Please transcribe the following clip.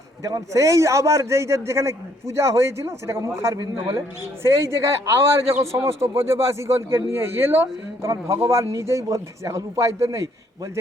যখন সেই আবার যেই যেখানে পূজা হয়েছিল সেটাকে মুখারবিন্দ বলে, সেই জায়গায় আবার যখন সমস্ত ব্রজবাসীগণকে নিয়ে এলো, তখন ভগবান নিজেই বলতেছে, এখন উপায় তো নেই, বলছে।